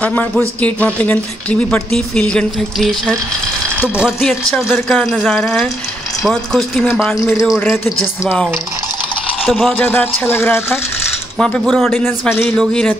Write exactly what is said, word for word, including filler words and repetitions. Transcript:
मारपुर state, वहाँ पे gun factory भी पड़ती है, field gun factory है शायद। तो बहुत ही अच्छा उधर का नज़ारा है। बहुत खुश थी मैं, बाल मेरे उड़ रहे थे, जस्ट वाओ। तो बहुत ज़्यादा अच्छा लग रहा था। वहाँ पे पूरा ऑर्डिनेंस वाले ही लोग ही रहते।